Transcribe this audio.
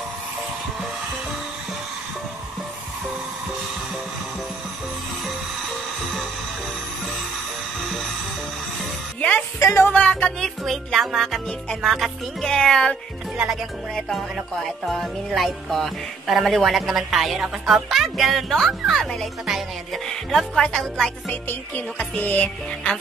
Yes! Hello mga kamix! Wait lang mga kamix and mga kasingle! Kasi lalagyan ko muna itong ano ko, ito, mini light ko para maliwanag naman tayo. Tapos, oh, pag gano'n! May light pa tayo ngayon dito. And of course, I would like to say thank you, no, kasi